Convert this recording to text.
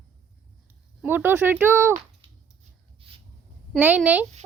বুটু সুইটু নেই নেই।